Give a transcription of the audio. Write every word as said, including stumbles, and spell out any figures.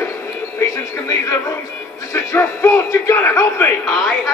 The patients can leave their rooms. This is your fault. You gotta help me! I